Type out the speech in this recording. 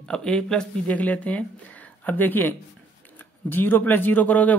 अब a plus B देख लेते हैं। अब देखिए 0 प्लस 0 करोगे।